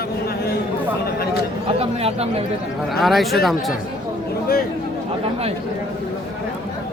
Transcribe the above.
আর 250 দাম চাই।